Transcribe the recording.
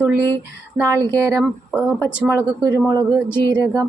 ഉള്ളി, നാളികേരം, പച്ചമുളക്, കുരുമുളക്, ജീരകം.